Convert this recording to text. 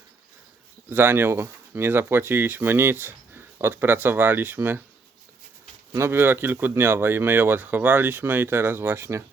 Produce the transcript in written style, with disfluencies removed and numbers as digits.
Za nią nie zapłaciliśmy nic, odpracowaliśmy. No była kilkudniowa i my ją odchowaliśmy i teraz właśnie.